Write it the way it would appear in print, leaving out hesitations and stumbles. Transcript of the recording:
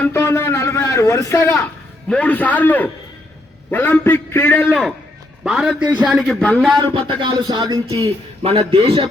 1946 వరుసగా 3 సార్లు ఒలింపిక్ క్రీడల్లో భారతదేశానికి బంగారు పతకాలు సాధించి మన దేశ.